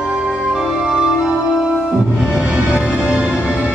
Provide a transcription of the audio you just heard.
(no speech)